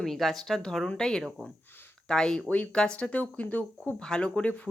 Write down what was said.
গাছটার ধরনটাই এরকম। তাই ওই গাছটাতেও কিন্তু খুব ভালো করে ফুল।